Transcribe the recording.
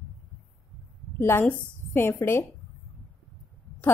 Lungs फेफड़े।